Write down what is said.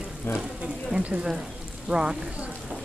Yeah. Into the rocks.